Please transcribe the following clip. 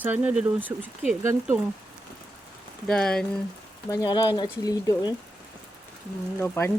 Sana ada daun sup sikit gantung. Dan banyaklah anak cili hidup ni. Daun pandan.